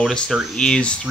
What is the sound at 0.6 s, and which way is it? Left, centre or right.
Speech, centre.